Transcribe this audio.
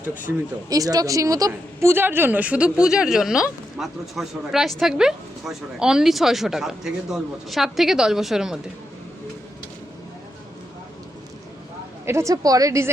সীমিত। স্টক সীমিত, পূজার জন্য, শুধু পূজার জন্য। মাত্র 600 টাকা। প্রাইস থাকবে 600 টাকা। অনলি 600 টাকা। 7 থেকে 10 বছর। 7 থেকে 10 বছরের মধ্যে। এটা হচ্ছে পরের ডিজাইন।